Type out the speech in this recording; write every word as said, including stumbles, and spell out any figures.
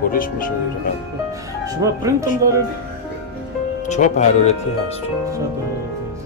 برش می‌شه. شما پرینت هم دارید؟ چاپ حرارتی هست. چاپ حرارتی.